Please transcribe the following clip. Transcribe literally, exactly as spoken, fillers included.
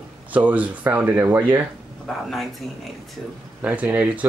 So it was founded in what year? About nineteen eighty-two. nineteen eighty-two.